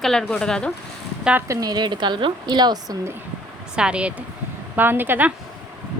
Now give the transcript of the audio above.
Colour కూడా కాదు, dark నేరేడు కలరు ఇలా వస్తుంది శారీ అయితే. బాగుంది కదా.